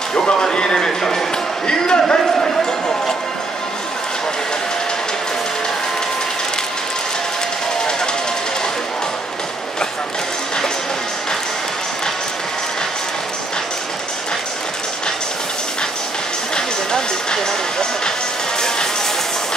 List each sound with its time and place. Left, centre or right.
0.2 s speech: left
1.7 s speech: left
2.3 s speech: centre
16.5 s music: left